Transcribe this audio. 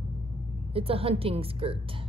It's a hunting skirt.